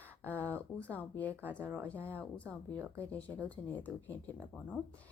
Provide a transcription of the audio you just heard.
အာဦးဆောင်ပြီးတဲ့အခါကျတော့အရာရာဦးဆောင်ပြီးတော့ကယ်တင်ရှင်လုပ်ချင်တဲ့သူဖြစ်ဖြစ်မယ်ပေါ့နော်။